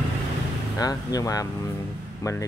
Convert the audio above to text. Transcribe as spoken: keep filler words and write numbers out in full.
Đó, nhưng mà mình thì.